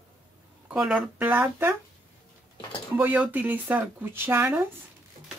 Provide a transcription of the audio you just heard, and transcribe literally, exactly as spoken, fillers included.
Color plata. Voy a utilizar cucharas.